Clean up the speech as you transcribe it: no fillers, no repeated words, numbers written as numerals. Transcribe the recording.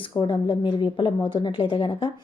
తీసుకోవడంలో మీరు విఫలమవుతున్నట్లయితే కనుక.